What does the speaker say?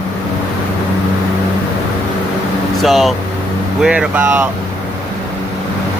So we're at about